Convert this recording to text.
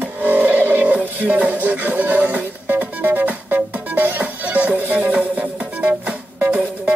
Don't you know with no money? Don't you know? Don't.